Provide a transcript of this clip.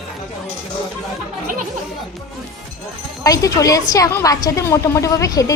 বাড়িতে চলে এসেছে, এখন বাচ্চাদের মোটামুটিভাবে খেতে।